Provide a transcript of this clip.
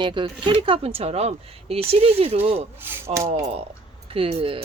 그 캐리카분처럼 이게 시리즈로 그.